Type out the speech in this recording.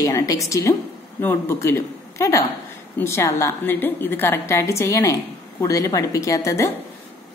ചെയ്യണം, ടെക്സ്റ്റിലും നോട്ട്ബുക്കിലും കേട്ടോ, ഇൻഷാ അല്ലാ. എന്നിട്ട് ഇത് കറക്റ്റായിട്ട് ചെയ്യണേ, കൂടുതൽ പഠിപ്പിക്കാത്തത്.